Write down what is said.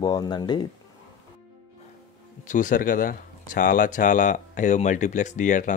బాగుందండి. చూసారు కదా, చాలా చాలా ఏదో మల్టీప్లెక్స్ థియేటర్.